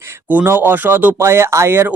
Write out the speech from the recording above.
কোনো অসৎ উপায়ে আয়ের।